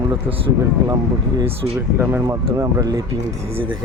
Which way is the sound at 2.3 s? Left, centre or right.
Right.